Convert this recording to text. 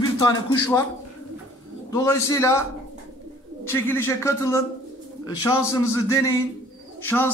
Bir tane kuş var. Dolayısıyla çekilişe katılın. Şansınızı deneyin. Şans.